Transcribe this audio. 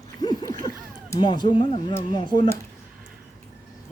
มองสูงมันน่ะ มองคนนะ